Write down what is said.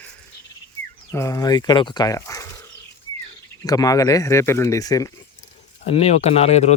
ఇక్కడ ఒక కాయ ఇంకా మాగలే, రేపెల్లుండి సేమ్ అన్నీ ఒక 4-5 రోజులు.